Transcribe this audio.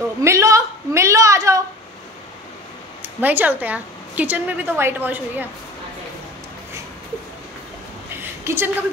तो मिलो मिलो, आ जाओ, वहीं चलते हैं। किचन में भी तो वाइट वॉश हुई है, किचन का भी।